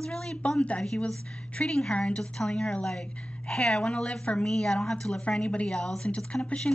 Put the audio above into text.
Really bummed that he was treating her and just telling her like, hey, I want to live for me. I don't have to live for anybody else, and just kind of pushing.